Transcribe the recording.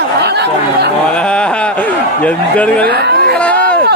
എന്താണ് കളി?